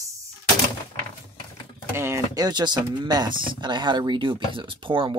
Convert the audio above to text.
And it was just a mess, and I had to redo it because it was pouring